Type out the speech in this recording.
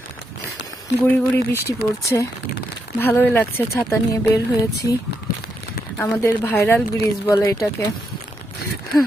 গুড়ি গুড়ি বৃষ্টি পড়ছে, ভালোই লাগছে। ছাতা নিয়ে বের হয়েছি। আমাদের ভাইরাল ব্রিজ বলে এটাকে।